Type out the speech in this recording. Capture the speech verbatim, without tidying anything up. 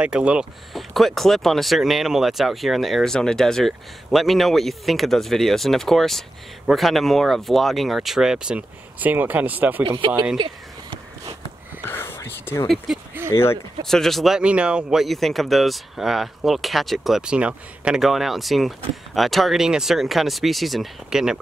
Like a little quick clip on a certain animal that's out here in the Arizona desert, let me know what you think of those videos. And of course, we're kind of more of vlogging our trips and seeing what kind of stuff we can find. What are you doing? Are you like, so just let me know what you think of those uh, little catch it clips, you know, kind of going out and seeing, uh, targeting a certain kind of species and getting a